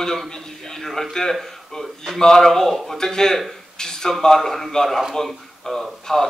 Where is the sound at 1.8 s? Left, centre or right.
Centre.